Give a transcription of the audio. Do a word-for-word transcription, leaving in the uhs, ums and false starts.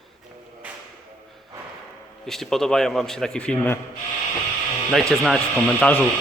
Jeśli podobają Wam się takie filmy, dajcie znać w komentarzu.